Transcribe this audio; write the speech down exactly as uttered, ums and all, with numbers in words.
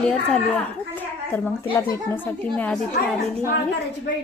Clear झाली आहे. तर मग तिला भेटण्यासाठी मी आज इथे आलेली आहे.